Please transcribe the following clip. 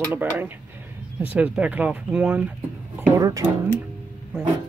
On the bearing. It says back it off 1/4 turn. Well,